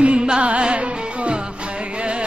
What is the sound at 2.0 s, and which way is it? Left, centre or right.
Carnatic music, right.